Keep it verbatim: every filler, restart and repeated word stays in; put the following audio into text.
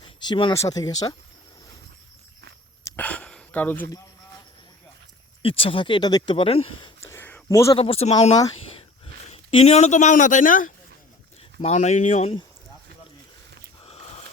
সীমানার সাথে ঘেঁষা। কারো যদি ইচ্ছা থাকে এটা দেখতে পারেন। মৌজাটা পড়ছে মাওনা ইউনিয়নও তো মাওনা, তাই না? মাওনা ইউনিয়ন।